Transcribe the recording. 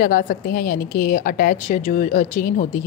लगा सकते हैं, यानी कि अटैच जो चेन होती है।